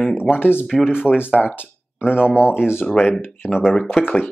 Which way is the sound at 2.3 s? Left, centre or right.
Left.